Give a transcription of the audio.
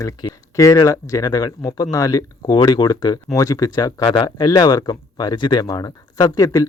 നൽകി കേരള ജനതകൾ 34 കോടി കൊടുത്ത് മോചിപ്പിച്ച കഥ എല്ലാവർക്കും പരിചിതമാണ്. സത്യത്തിൽ.